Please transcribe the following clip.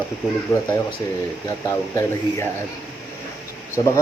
Tutulog muna tayo kasi tinatawag tayo ng higaan. Sa mga